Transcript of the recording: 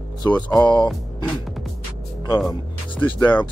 So it's all stitched down.